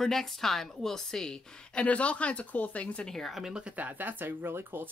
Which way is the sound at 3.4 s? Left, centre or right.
Centre.